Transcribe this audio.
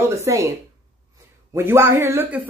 The saying, when you out here looking